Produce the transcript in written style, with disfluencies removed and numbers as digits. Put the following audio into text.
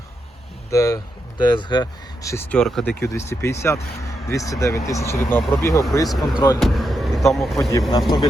DSG 6 DQ250, 209 тисяч рідного пробігу, круїз контроль і тому подібне. Автомобіль.